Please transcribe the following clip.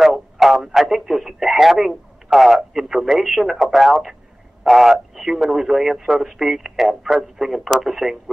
So I think just having information about human resilience, so to speak, and presencing and purposing